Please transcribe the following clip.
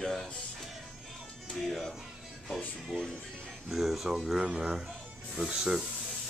Guys, the poster board. Yeah, it's all good, man. Looks sick.